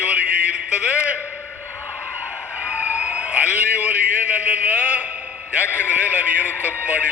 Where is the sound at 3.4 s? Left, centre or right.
Left.